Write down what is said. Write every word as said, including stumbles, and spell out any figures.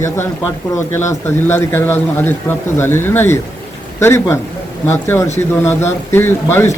याचा आम्ही पाठपुरावा केला असता जिल्हाधिकाऱ्याला अजून आदेश प्राप्त झालेले नाही आहेत. तरी पण मागच्या वर्षी दोन हजार तेवीस बावीस.